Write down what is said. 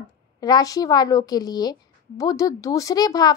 राशि वालों के लिए बुध दूसरे भाव।